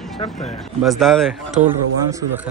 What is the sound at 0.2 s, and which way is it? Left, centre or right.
Speech, centre.